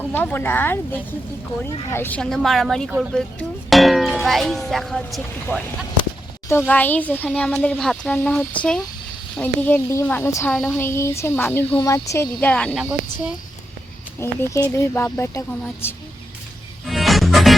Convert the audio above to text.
ঘুমাবো না আর, দেখি কি করি, ভাইয়ের সঙ্গে মারামারি করবো একটু। গাইস, দেখা হচ্ছে একটু পরে। তো গাইস, এখানে আমাদের ভাত রান্না হচ্ছে, ওইদিকে ডিম আলু ছাড়ানো হয়ে গিয়েছে, মামি ঘুমাচ্ছে, দিদা রান্না করছে, এইদিকে দুই বাপ বেটা ঘুমাচ্ছে।